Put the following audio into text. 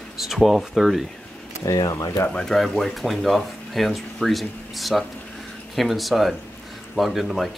It's 12:30 a.m. I got my driveway cleaned off, hands were freezing, sucked. Came inside, logged into my